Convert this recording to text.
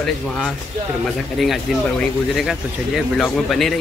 College, वहाँ फिर मज़ा करेंगे, आज दिन भर वहीं गुजरेगा। तो चलिए ब्लॉग में बने रहिए।